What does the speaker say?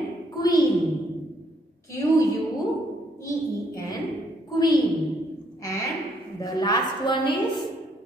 Queen. Queen, queen. And the last one is